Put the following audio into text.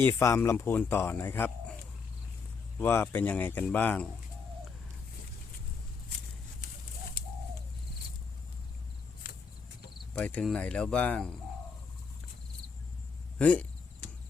ที่ฟาร์มลำพูนต่อนะครับ ว่าเป็นยังไงกันบ้าง ไปถึงไหนแล้วบ้าง เฮ้ย